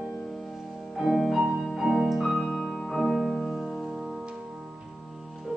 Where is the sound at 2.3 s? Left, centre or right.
Centre.